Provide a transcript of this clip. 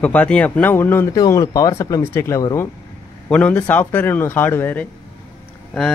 இப்போ பார்த்தீங்க அப்படின்னா ஒன்று வந்துட்டு உங்களுக்கு பவர் சப்ளை மிஸ்டேக்கில் வரும், ஒன்று வந்து சாஃப்ட்வேர், ஒன்று ஹார்ட்வேரு.